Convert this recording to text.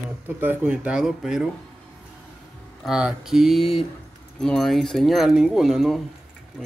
Esto está desconectado, pero aquí no hay señal ninguna, ¿no? No hay